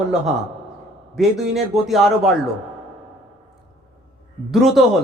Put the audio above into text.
বলল হ্যাঁ। বেদুইনের গতি আরো বাড়লো, দ্রুত হল।